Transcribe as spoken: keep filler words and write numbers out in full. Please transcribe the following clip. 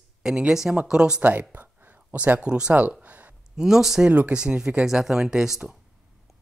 En inglés se llama cross type, o sea, cruzado. No sé lo que significa exactamente esto.